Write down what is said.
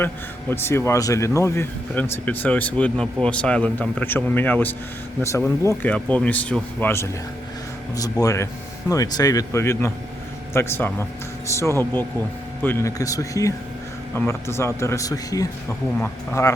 Оці важелі нові. В принципі, це ось видно по сайлентам. Причому мінялись не сайлентблоки, а повністю важелі в зборі. Ну і цей, відповідно, так само. З цього боку пильники сухі, амортизатори сухі, гума гарна.